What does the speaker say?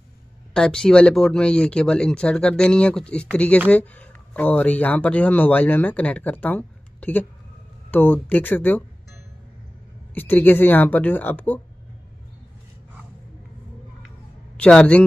Type सी वाले port में ये केबल इंसर्ट कर देनी है कुछ इस तरीके से। और यहाँ पर जो है मोबाइल में मैं कनेक्ट करता हूँ, ठीक है। तो देख सकते हो इस तरीके से यहाँ पर जो है आपको चार्जिंग।